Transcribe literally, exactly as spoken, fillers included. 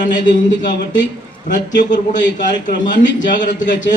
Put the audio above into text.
అనేది ఉంది కాబట్టి ప్రతి ఒక్కరు కూడా ఈ కార్యక్రమాన్ని జాగ్రత్తగా.